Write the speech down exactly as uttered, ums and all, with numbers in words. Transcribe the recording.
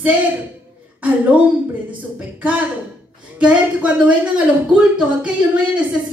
Al hombre de su pecado. Que es que cuando vengan a los cultos, aquellos no haya necesidad.